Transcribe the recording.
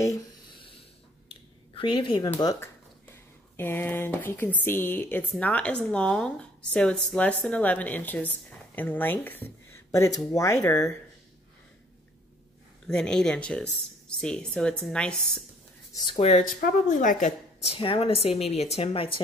Creative Haven book. And if you can see, it's not as long, so it's less than 11 inches in length, but it's wider than 8 inches. See, so it's a nice square. It's probably like a 10, I want to say maybe a 10 by 10.